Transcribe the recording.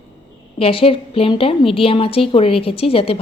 গ্যাসের ফ্লেমটা মিডিয়াম আঁচেই করে রেখেছি যাতে।